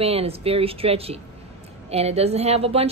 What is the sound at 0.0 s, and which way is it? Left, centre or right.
A woman's voice, centre.